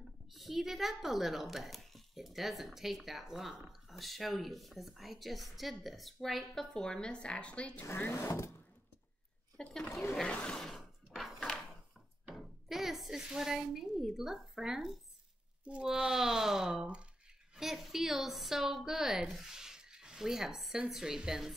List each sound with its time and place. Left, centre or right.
0.3 s speech: centre
7.8 s speech: left
9.6 s speech: centre
10.2 s mechanisms: centre
10.8 s a sound: centre
12.4 s speech: centre